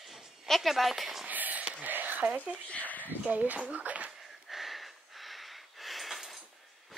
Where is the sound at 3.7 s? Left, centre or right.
Right.